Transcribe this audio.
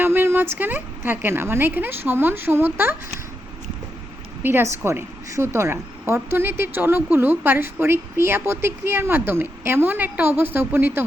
মাঝখানে থাকে না, মানে এখানে সমান সমতা বিরাজ করে। সুতরাং অর্থনীতির চলকগুলো পারস্পরিক ক্রিয়া প্রতিক্রিয়ার মাধ্যমে এমন একটা অবস্থা উপনীত।